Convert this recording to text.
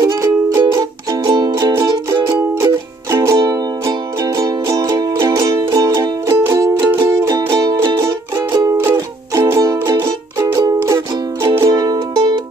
(no speech)